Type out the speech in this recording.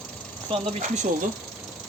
Şu anda bitmiş oldu.